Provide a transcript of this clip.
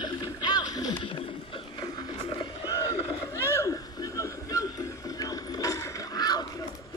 Ouch!